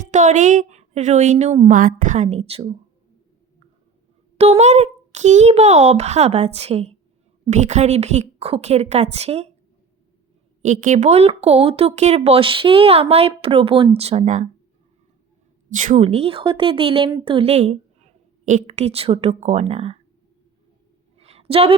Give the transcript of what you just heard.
তরে রইনু মাথা নিচু। তোমার কি বা অভাব আছে ভিখারি ভিক্ষুকের কাছে? এ কেবল কৌতুকের বশে আমায় প্রবঞ্চনা। ঝুলি হতে দিলেম তুলে একটি ছোট কণা। যবে।